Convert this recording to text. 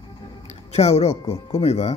Ciao Rocco, come va?